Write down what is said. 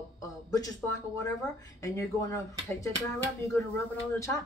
butcher's block or whatever, and you're going to take that dry rub, you're going to rub it on the top.